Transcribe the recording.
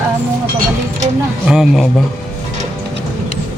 Amo nga pabaliko na. Ah, mao ba?